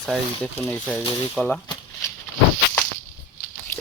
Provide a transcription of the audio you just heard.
Size দেখুন, এই সাইজেরই কলা।